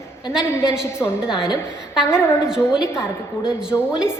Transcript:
എന്നാൽ ഇന്റേൺഷിപ്സ് ഉണ്ട് താനും. അപ്പം അങ്ങനെയുള്ളതുകൊണ്ട് ജോലിക്കാർക്ക് കൂടുതൽ ജോലി.